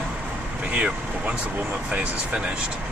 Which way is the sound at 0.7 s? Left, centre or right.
Right.